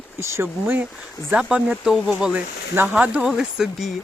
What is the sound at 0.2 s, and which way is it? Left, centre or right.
Speech, right.